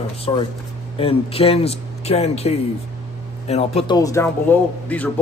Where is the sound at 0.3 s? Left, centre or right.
Centre.